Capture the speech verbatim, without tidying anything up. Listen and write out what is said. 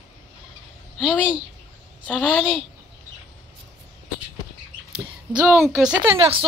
Eh oui, ça va aller. Donc, c'est un garçon.